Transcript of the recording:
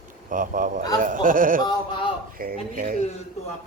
พอพอพอแล้ว พอพอ แข็ง อันนี้ แข็ง คือตัว